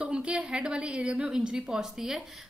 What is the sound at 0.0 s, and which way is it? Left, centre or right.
A woman's voice, centre.